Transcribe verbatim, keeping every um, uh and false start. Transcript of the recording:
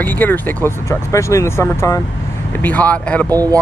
I could get her to stay close to the truck, especially in the summertime. It'd be hot. I had a bowl of water.